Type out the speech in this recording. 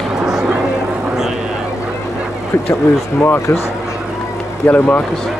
Picked up those markers, yellow markers.